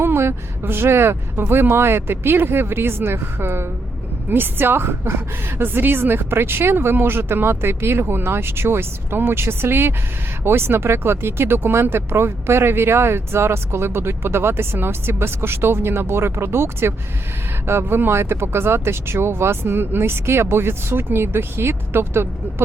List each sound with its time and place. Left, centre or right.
0.0 s a woman's voice: right